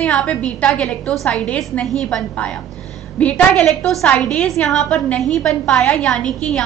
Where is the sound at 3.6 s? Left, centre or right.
Centre.